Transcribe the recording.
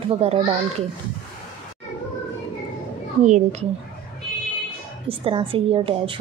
वगैरह डाल के। ये देखिए इस तरह से ये अटैच।